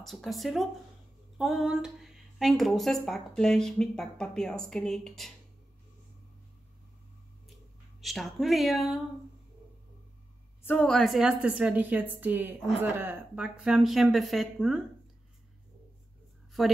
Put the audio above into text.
Zuckersirup und ein großes Backblech mit Backpapier ausgelegt. Starten wir! So, als erstes werde ich jetzt unsere Backförmchen befetten. Vor